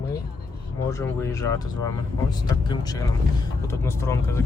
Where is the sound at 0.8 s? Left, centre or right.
Centre.